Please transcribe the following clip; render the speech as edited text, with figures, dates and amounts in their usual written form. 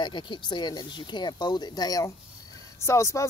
I keep saying that, is you can't fold it down. So suppose